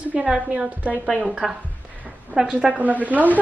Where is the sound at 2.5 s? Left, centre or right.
Right.